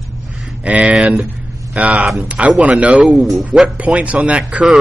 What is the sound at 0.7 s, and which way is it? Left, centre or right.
A man's voice, centre.